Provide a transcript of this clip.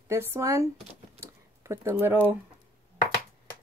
This one, put the little